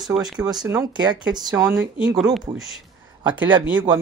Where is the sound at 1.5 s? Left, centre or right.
Centre.